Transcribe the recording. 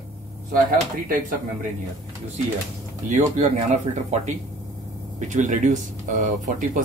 So I have three types of membrane here. You see here, Leopure Nano Filter 40, which will reduce 40%